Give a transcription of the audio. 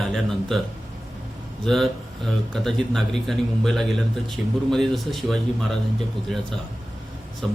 आल्यानंतर जर कदाचित नागरिकांनी मुंबईला गेल्यानंतर चेंबूरमध्ये जसं शिवाजी महाराजांच्या पुतळ्याचा.